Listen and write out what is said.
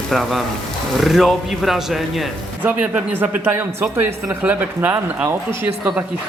Przyprawami. Robi wrażenie. Widzowie pewnie zapytają, co to jest ten chlebek naan, a otóż jest to taki